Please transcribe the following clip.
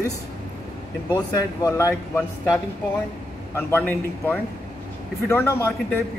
This in both sides were like one starting point and one ending point. If you don't have marking tape,